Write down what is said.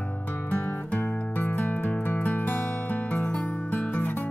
(no speech)